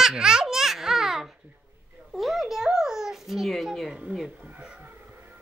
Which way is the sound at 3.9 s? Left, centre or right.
Centre.